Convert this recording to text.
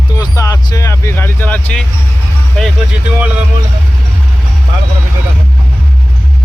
অবস্থা আছে, আমি গাড়ি চালাচ্ছি। এই করছি, তুমি মোবাইল ভালো করে ভিডিও দেখো।